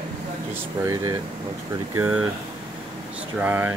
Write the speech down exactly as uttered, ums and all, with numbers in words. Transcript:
Just sprayed it. Looks pretty good. It's dry.